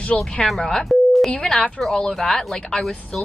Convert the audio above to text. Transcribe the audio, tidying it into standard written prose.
Digital camera. Even after all of that, like, I was still